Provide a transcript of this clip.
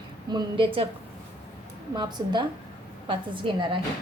मुंड्याचं मापसुद्धा 5च घेणार आहे.